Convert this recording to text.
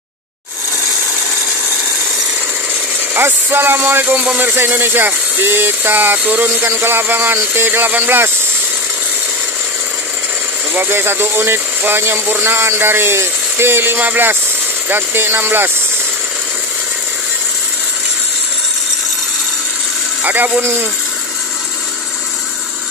Assalamualaikum pemirsa Indonesia. Kita turunkan ke lapangan T18 sebagai satu unit penyempurnaan dari T15 dan T16. Adapun